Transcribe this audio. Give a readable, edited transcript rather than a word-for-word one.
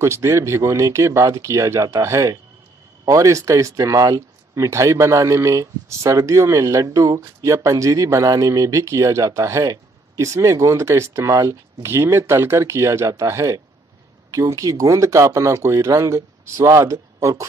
कुछ देर भिगोने के बाद किया जाता है और इसका इस्तेमाल मिठाई बनाने में, सर्दियों में लड्डू या पंजीरी बनाने में भी किया जाता है। इसमें गोंद का इस्तेमाल घी में तलकर किया जाता है, क्योंकि गोंद का अपना कोई रंग, स्वाद और।